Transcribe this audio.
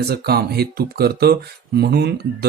काम हे तूप करतं. म्हणून.